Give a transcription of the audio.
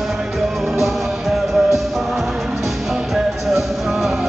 I go, I'll never find a better price.